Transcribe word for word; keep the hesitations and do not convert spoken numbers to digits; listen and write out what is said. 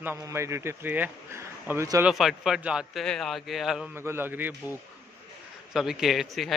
ना Mumbai duty free है। अभी चलो फटफट जाते हैं आगे यार, मेरे को लग रही है भूख। तो अभी के एफ सी।